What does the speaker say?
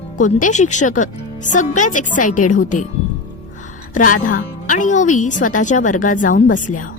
कोणते शिक्षक, सगळेच एक्सायटेड होते. राधा आणि ओवी स्वतःच्या वर्गात जाऊन बसल्या.